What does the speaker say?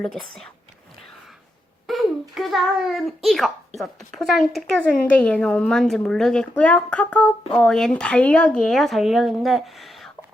모르겠어요. 그 다음 이것도 포장이 뜯겨졌는데 얘는 얼마인지 모르겠고요. 카카오 얘는 달력이에요. 달력인데.